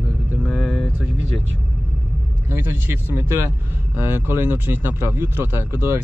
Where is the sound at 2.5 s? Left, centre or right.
Right.